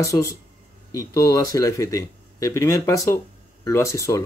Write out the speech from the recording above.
Pasos y todo hace la FT. El primer paso lo hace solo.